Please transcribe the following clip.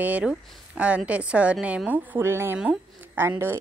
పేరు అంటే sir name, full name and.